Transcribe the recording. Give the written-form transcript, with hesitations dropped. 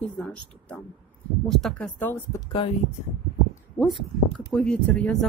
Не знаю, что там. Может, так и осталось под ковид. Ой, какой ветер. Я за.